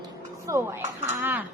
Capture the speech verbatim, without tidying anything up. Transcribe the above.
สวยค่ะ